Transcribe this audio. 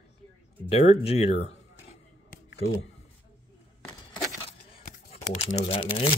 Derek Jeter. Cool. Of course, know that name.